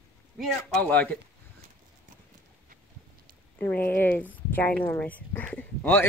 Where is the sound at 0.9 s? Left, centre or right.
Centre.